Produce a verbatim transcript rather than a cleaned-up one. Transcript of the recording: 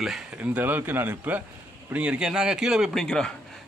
இந்த அளவுக்கு நான் இப்போ பிடிங்கிருக்கேன். நாங்கள் கீழே போய் பிடிக்கிறோம்.